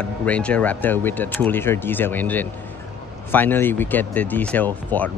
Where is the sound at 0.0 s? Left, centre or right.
Centre.